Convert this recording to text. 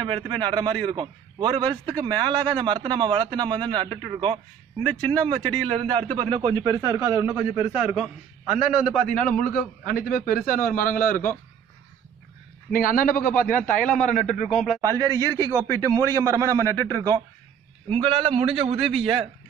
நம்ம எடுத்து போய் நடுற மாதிரி இருக்கும். ஒரு வருஷத்துக்கு மேலாக அந்த மரத்தை நம்ம வளர்த்து நம்ம வந்து நட்டுட்டு இருக்கோம். இந்த சின்ன செடியில இருந்து அடுத்து பார்த்தீங்கன்னா கொஞ்சம் பெருசா இருக்கும், அது இன்னும் கொஞ்சம் பெருசா இருக்கும். அந்தாண்ட வந்து பார்த்தீங்கன்னா முழுக்க அனைத்துமே பெருசான ஒரு மரங்களா இருக்கும். நீங்க அந்தாண்ட பக்கம் பார்த்தீங்கன்னா தைல மரம் நட்டுட்டு இருக்கோம். பல்வேறு இயற்கைக்கு ஒப்பிட்டு மூலிகை மரமா நம்ம நட்டுட்டு இருக்கோம். உங்களால முடிஞ்ச உதவியை